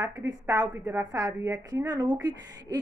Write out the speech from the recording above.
Cristal Vidraçaria aqui Nanuque e